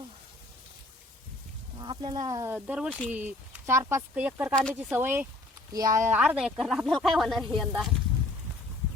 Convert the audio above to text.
आपल्याला दरवर्षी 4-5 एकर कांद्याची सवय आहे. या अर्धा एकर आपल्याला काय होणार आहे यंदा?